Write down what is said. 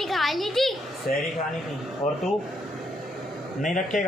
खा ली थी। सहरी खानी थी। और तू नहीं रखेगा?